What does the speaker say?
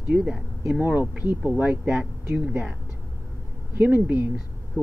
Do that. Immoral people like that do that. Human beings who